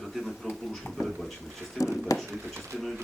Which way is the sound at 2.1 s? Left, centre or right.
Left.